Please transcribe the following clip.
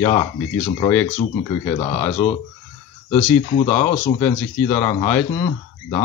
Ja, mit diesem Projekt Suppenküche da. Also, das sieht gut aus und wenn sich die daran halten, dann.